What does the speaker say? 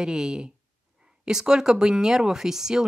И сколько бы нервов и сил